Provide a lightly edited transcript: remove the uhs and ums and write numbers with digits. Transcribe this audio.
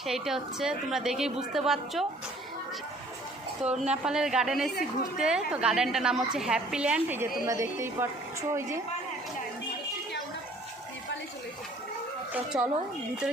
সেইটা হচ্ছে তোমরা দেখেই বুঝতে পারছো। তো নেপালের গার্ডেন এসেছি ঘুরতে। তো গার্ডেনটার নাম হচ্ছে হ্যাপিল্যান্ড। এই যে তোমরা দেখতেই পাচ্ছ, এই যে। তো চলো ভিতরে।